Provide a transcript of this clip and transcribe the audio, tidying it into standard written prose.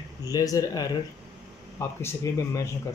Laser error आपकी screen पे mention कर।